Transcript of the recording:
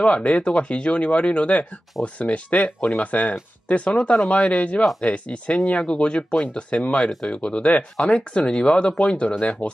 はレートが非常に悪いのでお勧めしておりません。で、その他のマイレージは、1250ポイント1000マイルということで、アメックスのリワードポイントのね、お